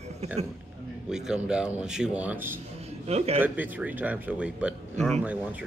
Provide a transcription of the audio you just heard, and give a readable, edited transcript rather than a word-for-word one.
And we come down when she wants. Okay. Could be 3 times a week, but normally once or